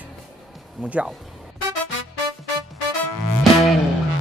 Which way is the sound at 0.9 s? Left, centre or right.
Right.